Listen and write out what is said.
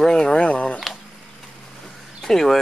Running around on it. Anyway.